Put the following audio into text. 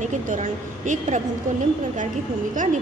के दौरान एक प्रबंधक को निम्न प्रकार की भूमिका।